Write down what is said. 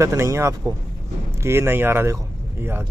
दिक्कत नहीं है आपको कि ये नहीं आ रहा, देखो ये आ गया।